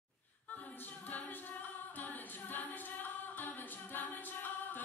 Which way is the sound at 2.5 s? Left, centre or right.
Left.